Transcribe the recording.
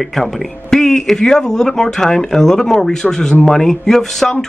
Company. B, if you have a little bit more time and a little bit more resources and money, you have some